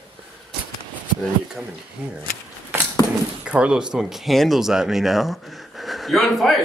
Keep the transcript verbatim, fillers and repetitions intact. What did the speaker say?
And then you come in here. And Carlos throwing candles at me now. You're on fire.